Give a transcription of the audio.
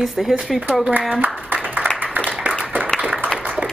The history program.